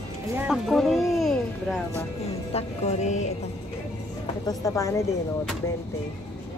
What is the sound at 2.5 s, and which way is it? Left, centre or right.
Music, left.